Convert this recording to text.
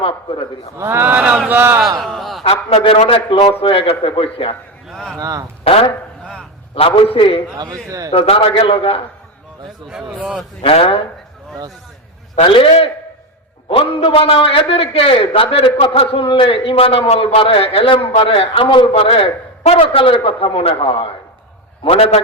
মাফ করে দিলাম। আপনাদের অনেক লস হয়ে গেছে বৈশা। হ্যাঁ, লাভ হইছে তো যারা গেল গা। হ্যাঁ, তাহলে বন্ধু বানাও এদেরকে যাদের কথা শুনলে ইমান আমল বাড়ে, এলেম বাড়ে, আমল বাড়ে, পরকালের কথা মনে হয়, মনে থাকে।